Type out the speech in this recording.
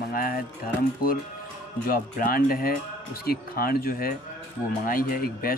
मंगाया है धर्मपुर जो आप ब्रांड है उसकी खांड जो है वो मंगाई है। एक बेस्ट।